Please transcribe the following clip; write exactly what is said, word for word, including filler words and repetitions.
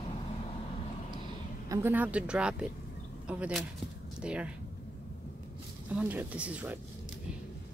I'm gonna have to drop it over there. There. I wonder if this is right.